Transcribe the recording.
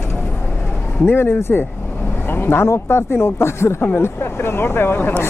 ನೀವೇ ನಿಲ್ಲಿಸಿ, ನಾನು ಹೋಗ್ತಾ ಇರ್ತೀನಿ, ಹೋಗ್ತಾ ಇರ್ತೀನಿ ಆಮೇಲೆ. ನೋಡ್ದೆ.